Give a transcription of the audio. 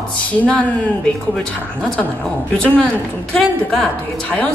진한 메이크업을 잘 안 하잖아요. 요즘은 좀 트렌드가 되게 자연.